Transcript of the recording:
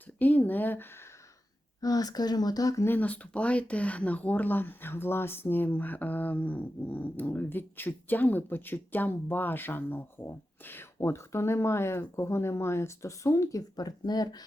І не, скажімо так, не наступайте на горло власним відчуттям і почуттям бажаного. От, хто не має, кого немає стосунків, партнер.